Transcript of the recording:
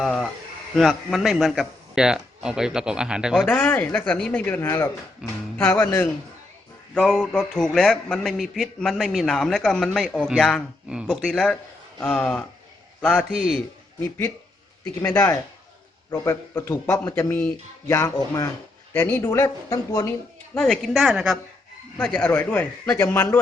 เหือกมันไม่เหมือนกับ จะเอาไปประกอบอาหารได้ไหม อ๋อได้ลักษณะนี้ไม่มีปัญหาหรอก ถ้าว่าหนึ่งเราถูกแล้วมันไม่มีพิษมันไม่มีหนามแล้วก็มันไม่ออกยางปกติแล้ว ปลาที่มีพิษที่กินไม่ได้ เราไปถูกปั๊บมันจะมียางออกมาแต่นี่ดูแล้วทั้งตัวนี้น่าจะกินได้นะครับ น่าจะอร่อยด้วยน่าจะมันด้วย